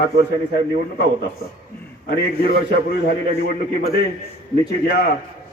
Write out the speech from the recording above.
5 वर्षांनी साहेब निवडणुका होत असतात आणि 1-1.5 वर्षापूर्वी झालेल्या निवडणुकीमध्ये निश्चित या.